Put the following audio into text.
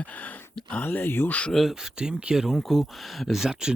Ale już w tym kierunku zaczyna.